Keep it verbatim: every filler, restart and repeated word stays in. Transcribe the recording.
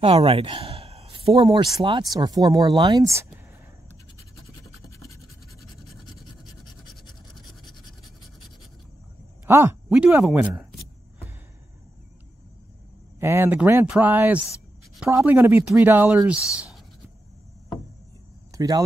All right, four more slots or four more lines. Ah, we do have a winner. And the grand prize, probably gonna be three dollars. three dollars.